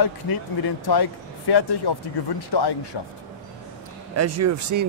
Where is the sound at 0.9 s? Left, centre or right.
Left.